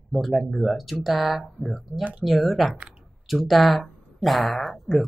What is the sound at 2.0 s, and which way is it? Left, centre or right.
Speech, right.